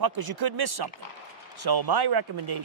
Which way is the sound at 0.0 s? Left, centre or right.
Right.